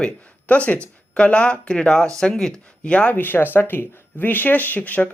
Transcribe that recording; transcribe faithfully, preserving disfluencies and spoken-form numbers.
तसेच कला, क्रीडा, संगीत या विषयासाठी विशेष शिक्षक.